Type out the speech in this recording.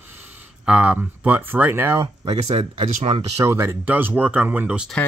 But for right now, like I said, I just wanted to show that it does work on Windows 10.